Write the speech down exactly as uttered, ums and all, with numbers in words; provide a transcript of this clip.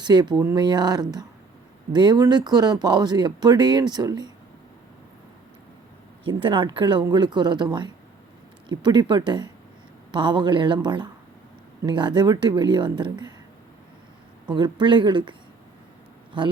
யோசேப்பு உண்மையாக இருந்தான். தேவனுக்கு ஒரு பாவம் எப்படின்னு சொல்லி இந்த நாட்களில் உங்களுக்கு விரோதமாய் இப்படிப்பட்ட பாவங்கள் எழும்பலாம். நீங்கள் அதை விட்டு வெளியே வந்துடுங்க. உங்கள் பிள்ளைகளுக்கு.